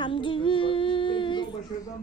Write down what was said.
Hamdi Yüz.